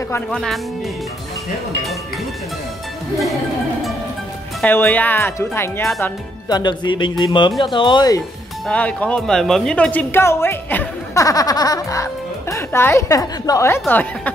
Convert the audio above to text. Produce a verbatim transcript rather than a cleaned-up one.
Con con ăn. Ê ơi à, chú Thành nha, toàn toàn được gì bình gì mớm cho thôi. À, có hôm mà mớm như đôi chim câu ấy. Đấy, lộ hết rồi.